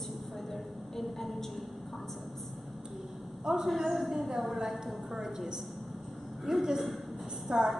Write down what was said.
You further in energy concepts. Also, another thing that I would like to encourage is you just start.